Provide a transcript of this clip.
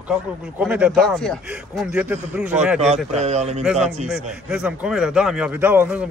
Kako, kome da dam, kom djetetu, druže, ne djeteta. Ne znam kome da dam, ja bi dao, ali ne znam.